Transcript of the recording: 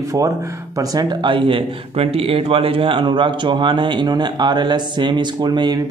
4% आई है। 28 वाले जो है अनुराग चौहान है, इन्होंने RLS same school में ये भी।